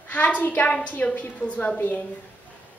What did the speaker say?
How do you guarantee your pupils' well-being?